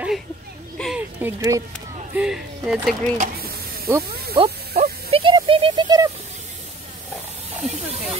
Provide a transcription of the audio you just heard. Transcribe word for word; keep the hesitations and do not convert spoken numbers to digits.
You greet. That's a great. Oop, oop, oop. Pick it up, baby, pick it up.